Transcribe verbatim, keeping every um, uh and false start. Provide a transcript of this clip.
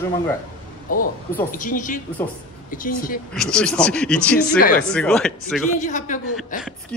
じゅうまんぐらい。お、嘘っす。一日？嘘っす。一日？一日、一日、すごいすごいすごい。一日はっぴゃく、え？月。